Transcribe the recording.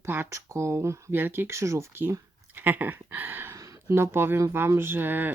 Paczką Wielkiej Krzyżówki. No powiem Wam, że